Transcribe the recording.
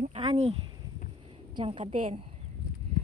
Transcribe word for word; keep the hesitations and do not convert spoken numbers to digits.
Ani, diyan ka din.